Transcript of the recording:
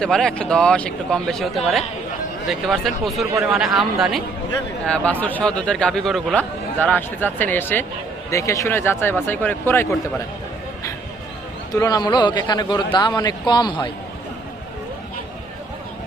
পারে, 110 একটু কম বেশি হতে পারে। দেখতে পাচ্ছেন প্রচুর পরিমাণে আমদানি বাছুর সহ দুধের গাভী গরুগুলা। যারা আসতে চাচ্ছেন এসে দেখে শুনে যাচাই বাছাই করে ক্রয় করতে পারেন। তুলনামূলক এখানে গরুর দাম অনেক কম হয়।